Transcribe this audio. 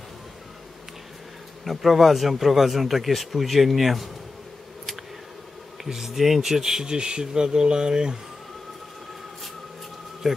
No prowadzą takie spółdzielnie. Jakieś zdjęcie 32 dolary.